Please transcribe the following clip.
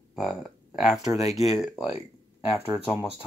But after they get, like, after it's almost